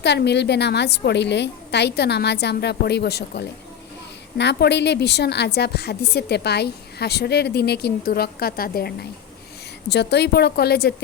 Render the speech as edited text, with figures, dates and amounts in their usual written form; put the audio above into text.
মিলবে নামাজ পড়িলে, তাই তো নামাজ আমরা পড়িব সকলে। না পড়িলে ভীষণ আজাব হাদিসেতে পাই, হাসরের দিনে কিন্তু রক্ষা তাদের নাই। যতই বড় কলেজেতে।